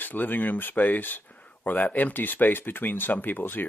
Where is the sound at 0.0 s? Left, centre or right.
Left.